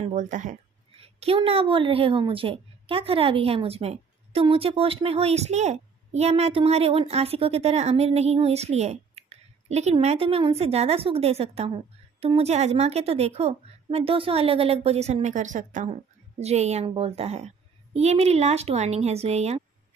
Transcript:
बोलता है। क्यों ना बोल रहे हो मुझे? क्या खराबी है मुझ में? तुम ऊंचे पोस्ट में हो इसलिए, या मैं तुम्हारे उन आशिकों की तरह अमीर नहीं हूँ इसलिए? लेकिन मैं तुम्हें उनसे ज़्यादा सुख दे सकता हूँ। तुम मुझे आजमा के तो देखो, मैं 200 अलग अलग पोजीशन में कर सकता हूँ। जुए यंग बोलता है। ये मेरी लास्ट वार्निंग है जुए यंग।